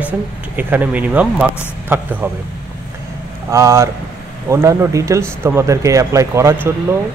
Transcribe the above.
এখানে minimum marks থাকতে হবে। আর অন্যান্য ডিটেলস তোমাদেরকে অ্যাপ্লাই করার জন্য।